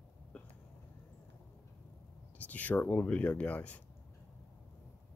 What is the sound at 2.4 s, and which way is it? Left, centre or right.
Speech, centre.